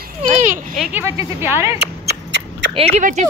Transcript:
एक ही बच्चे से प्यार है, एक ही बच्चे।